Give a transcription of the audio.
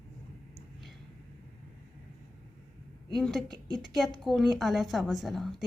इतक्यात कोणी आल्याचा आवाज आला.